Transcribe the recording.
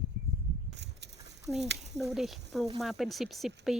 นี่ดูดิ ปลูกมาเป็น10 10 ปี